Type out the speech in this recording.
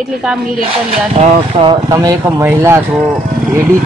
એટલી કામગીરી કરી. તમે એક મહિલા છો, લેડીઝ.